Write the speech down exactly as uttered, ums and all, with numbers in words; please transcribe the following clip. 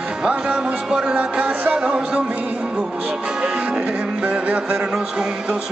Vagamos por la casa los domingos, en vez de hacernos juntos.